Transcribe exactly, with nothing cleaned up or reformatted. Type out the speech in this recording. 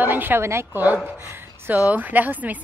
Man siya when I called. So, lahos mi.